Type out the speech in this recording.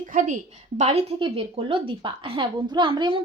শিক্ষা দিয়ে বাড়ি থেকে বের করলো দীপা। হ্যাঁ বন্ধুরা, আমরা এমন।